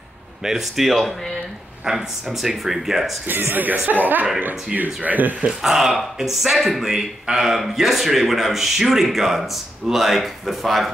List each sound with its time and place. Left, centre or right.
0.4 s speech: centre
1.9 s speech: centre
3.3 s speech: right
5.4 s speech: centre